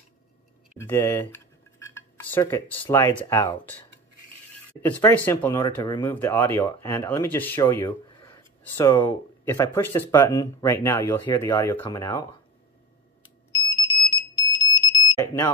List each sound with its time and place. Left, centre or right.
0.7 s speech: centre
2.0 s cutlery: centre
2.9 s speech: centre
4.8 s speech: centre
13.5 s alarm: centre